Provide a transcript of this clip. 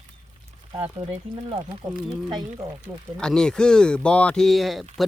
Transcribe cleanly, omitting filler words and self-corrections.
ปลาตัวใดที่มันหลอดมันก็มีไข่มันก็ออกลูกเป็น อันนี้คือบ่อที่เพิ่น